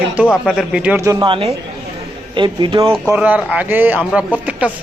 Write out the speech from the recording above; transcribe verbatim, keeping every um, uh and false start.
কিন্তু আপনাদের ভিডিওর জন্য আনি। এই ভিডিও করার আগে আমরা প্রত্যেকটা।